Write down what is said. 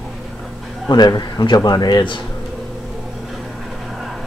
Whatever. I'm jumping on their heads.